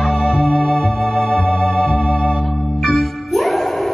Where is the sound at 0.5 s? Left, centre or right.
Centre.